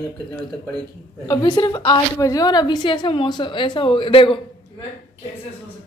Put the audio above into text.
कितने बजे तक पड़ेगी? अभी सिर्फ 8 बजे और अभी से ऐसा मौसम ऐसा हो, देखो। मैं कैसे सो सकता।